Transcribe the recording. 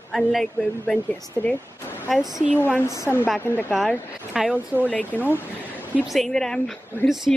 unlike where we went yesterday. I'll see you once I'm back in the car. I also, like, you know, keep saying that I'm going to see you.